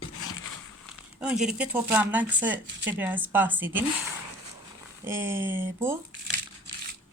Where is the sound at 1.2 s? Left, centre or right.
Centre.